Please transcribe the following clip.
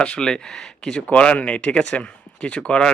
আসলে কিছু করার নেই, ঠিক আছে, কিছু করার।